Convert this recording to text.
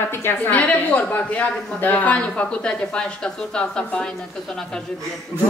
Atâtea sate. Mere vorba, că ea, da. Fain, au făcut toate fain și căsuța asta faină, că s-o nacajit bietul.